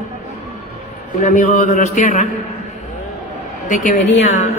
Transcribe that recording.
Un amigo donostiarra, de que venía.